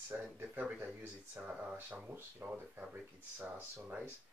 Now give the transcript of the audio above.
And the fabric I use, it's charmeuse. You know, the fabric, it's so nice.